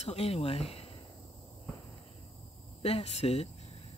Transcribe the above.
So anyway, that's it.